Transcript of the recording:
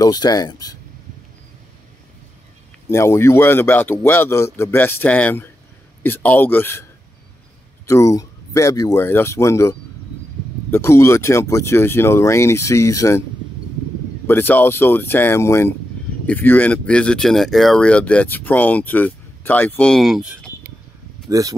Those times. Now, when you're worrying about the weather, the best time is August through February. That's when the cooler temperatures, you know, the rainy season. But it's also the time when, if you're visiting an area that's prone to typhoons, this